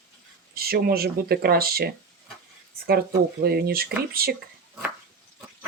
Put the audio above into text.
Що може бути краще з картоплею, ніж кріпчик?